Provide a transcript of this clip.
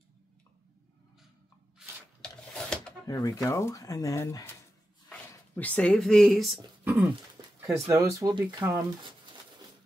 There we go. And then we save these because those will become